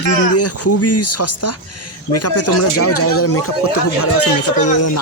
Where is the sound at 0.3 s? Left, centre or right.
Left.